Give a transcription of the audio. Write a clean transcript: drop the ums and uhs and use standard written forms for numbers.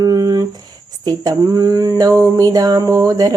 स्थितं नौमि दामोदरं।